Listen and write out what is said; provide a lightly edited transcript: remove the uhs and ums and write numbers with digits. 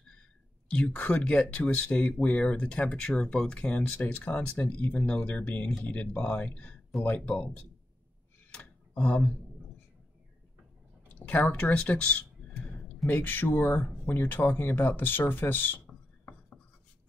You could get to a state where the temperature of both cans stays constant, even though they're being heated by the light bulbs. Characteristics, make sure when you're talking about the surface